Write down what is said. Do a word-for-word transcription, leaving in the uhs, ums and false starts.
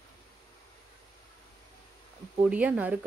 பொடியாக நறுக்க.